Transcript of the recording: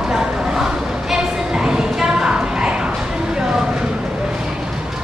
Lần nữa, em xin đại diện cho toàn thể học sinh trường.